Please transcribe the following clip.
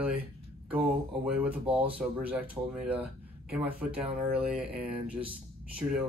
Really go away with the ball, so Brzek told me to get my foot down early and just shoot it.